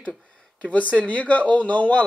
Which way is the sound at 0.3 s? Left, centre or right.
Left.